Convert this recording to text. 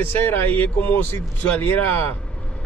Tercera y es como si saliera.